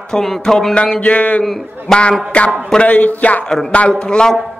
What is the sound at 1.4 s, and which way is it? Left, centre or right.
Speech, centre.